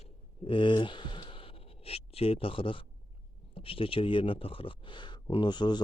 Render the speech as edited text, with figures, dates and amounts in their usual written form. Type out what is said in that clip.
Şeyi taxırıq. Şteker yerinə taxırıq. Ondan sonra.